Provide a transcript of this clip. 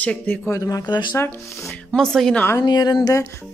Çiçekliği koydum arkadaşlar. Masa yine aynı yerinde.